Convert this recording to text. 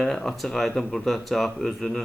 Açıq aydın burada cavab özünü.